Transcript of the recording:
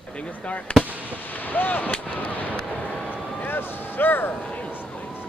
I think it start. Oh! Yes, sir. Nice, nice.